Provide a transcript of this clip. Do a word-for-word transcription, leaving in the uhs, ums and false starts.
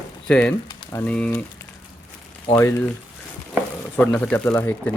Chain आणि oil सोडण्यासाठी आपल्याला हे एक त्यांनी.